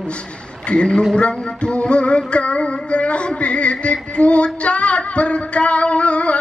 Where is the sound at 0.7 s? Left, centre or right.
Left.